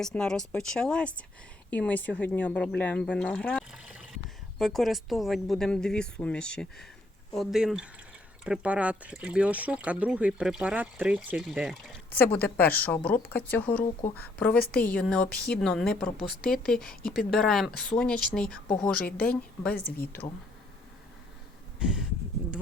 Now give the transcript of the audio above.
Весна розпочалась, і ми сьогодні обробляємо виноград. Використовувати будемо дві суміші. Один препарат Біошок, а другий препарат 30D. Це буде перша обробка цього року. Провести її необхідно не пропустити і підбираємо сонячний погожий день без вітру.